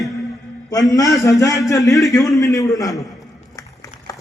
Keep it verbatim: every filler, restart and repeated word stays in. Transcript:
पन्नास हजारचं लीड घेऊन मी निवडून आलो.